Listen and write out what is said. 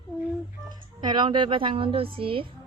ไหนลองเดินไปทางนู้นดูสิ